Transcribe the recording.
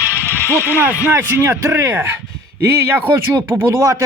Тут у нас значення 3. І я хочу побудувати.